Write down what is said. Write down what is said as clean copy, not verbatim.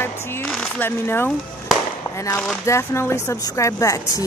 To you, just let me know, and I will definitely subscribe back to you.